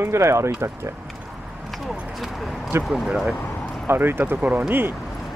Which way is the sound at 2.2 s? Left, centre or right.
Centre.